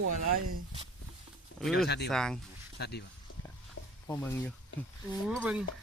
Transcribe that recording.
อะไร เออสร้าง ชัดดีป่ะ พ่อเมืองอยู่ อู้เบิ่ง